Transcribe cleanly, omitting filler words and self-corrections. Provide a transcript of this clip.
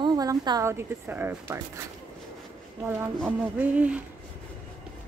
Walang tao dito sa airport. Walang umuwi.